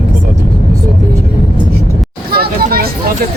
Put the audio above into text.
Bu da değil. Bir sonraki.